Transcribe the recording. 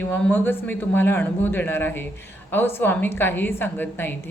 किंवा मगच मी तुम्हाला अनुभव देणार आहे. अहो, स्वामी काहीही सांगत नाहीत.